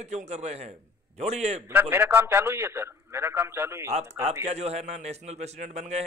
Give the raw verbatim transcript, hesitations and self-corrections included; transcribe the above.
क्यों कर रहे हैं? जोड़िए। सर मेरा काम चालू ही है सर, मेरा काम चालू ही है। आप आप क्या जो है ना नेशनल प्रेसिडेंट बन गए?